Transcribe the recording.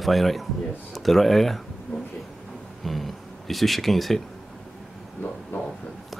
Eye, right? Yes. The right eye, ah? Okay. Is he shaking his head? Not often.